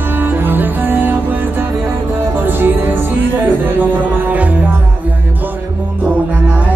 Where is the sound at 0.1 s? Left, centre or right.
Right.